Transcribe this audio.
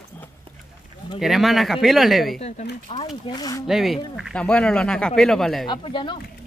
¿Querés más nacapilos, Levi? Ay, qué bueno. Levi, están buenos los nacapilos para Levi. Ah, pues ya no.